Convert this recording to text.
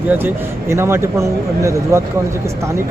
છે. એના માટે પણ હું એમને રજૂઆત કરવાની છે કે સ્થાનિક.